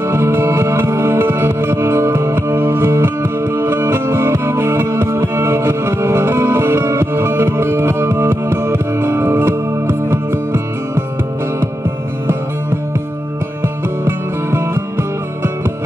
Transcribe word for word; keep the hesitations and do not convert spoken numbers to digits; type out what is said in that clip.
(no speech)